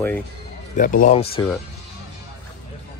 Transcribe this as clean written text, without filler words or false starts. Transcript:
That belongs to it.